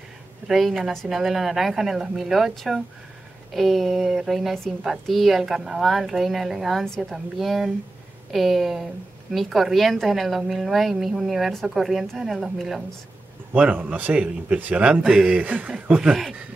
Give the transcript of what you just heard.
Reina Nacional de la Naranja en el 2008, Reina de Simpatía, el Carnaval, Reina de Elegancia también, Miss Corrientes en el 2009 y Miss Universo Corrientes en el 2011. Bueno, no sé, impresionante.